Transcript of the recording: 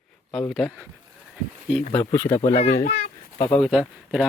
पाहू शकता ही भरपूर सीताफळ लागले. पाहू शकता तर.